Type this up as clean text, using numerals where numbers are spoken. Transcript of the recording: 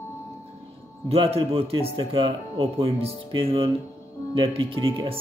دواتر بۆ تێستەکە 0.25 مل لە picric.